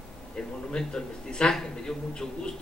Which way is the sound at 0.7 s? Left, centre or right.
Centre.